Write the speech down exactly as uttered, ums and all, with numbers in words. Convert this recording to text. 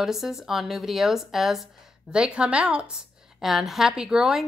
Notices on new videos as they come out. And happy growing.